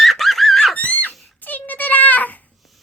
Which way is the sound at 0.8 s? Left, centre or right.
Left.